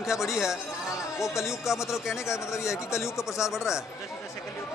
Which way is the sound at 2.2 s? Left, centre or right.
Left.